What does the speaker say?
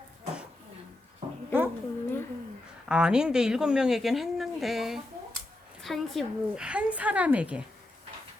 어? 아닌데 7명에겐 했는데. 35. 한 사람에게.